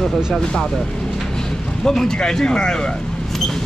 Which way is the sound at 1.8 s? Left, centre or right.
Centre.